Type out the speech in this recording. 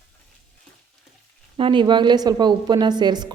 ನಾನು ಇವಾಗಲೇ ಸ್ವಲ್ಪ ಉಪ್ಪನ್ನು.